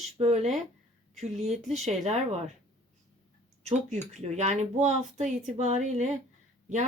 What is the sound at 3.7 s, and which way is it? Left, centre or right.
A woman's voice, right.